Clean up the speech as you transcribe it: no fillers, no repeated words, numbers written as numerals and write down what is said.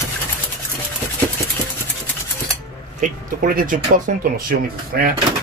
はい、これで 10% の塩水ですね。